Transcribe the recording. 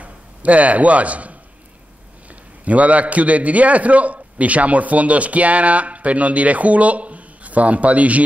Quasi. Mi vado a chiudere di dietro, diciamo il fondo schiena, per non dire culo. Fa un po' di giri.